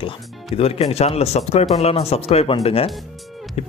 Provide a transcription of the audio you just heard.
இது வரைக்கும் எங்கள் சேனலை சப்ஸ்கிரைப் பண்ணலன்னா சப்ஸ்கிரைப் பண்ணிடுங்க.